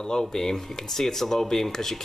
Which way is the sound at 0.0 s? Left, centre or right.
Left.